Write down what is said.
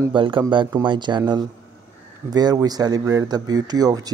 Welcome back to my channel where we celebrate the beauty of